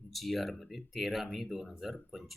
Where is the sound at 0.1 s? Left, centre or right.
Centre.